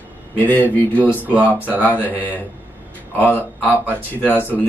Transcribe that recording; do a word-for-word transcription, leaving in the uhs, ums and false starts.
मेरे वीडियोस को आप सराह रहे हैं और आप अच्छी तरह से उन्हें।